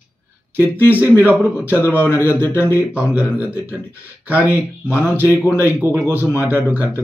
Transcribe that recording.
తిట్టేసి మీరు అప్పుడు చంద్రబాబు నాయుడు గారిని తిట్టండి, పవన్ కళ్యాణ్ గారిని తిట్టండి. కానీ మనం చేయకుండా ఇంకొకరి కోసం మాట్లాడడం కరెక్ట్.